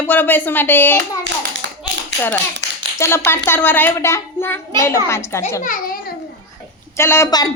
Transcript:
કરો ભાઈ, શું માટે? સરસ. ચલો, પાંચ તાર વાર આવ્યો બેટા, લઈ લો પાંચ કાર્ડ. ચલો ચલો, હવે પાંચ.